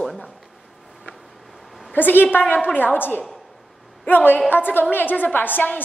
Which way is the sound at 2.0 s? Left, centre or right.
Left.